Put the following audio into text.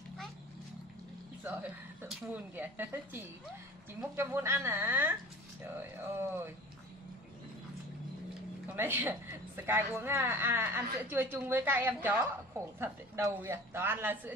Rồi Moon kìa, chị múc cho Moon ăn à. Trời ơi. Hôm nay Sky uống ăn sữa chua chung với các em chó, khổ thật đầu kìa, toàn là sữa.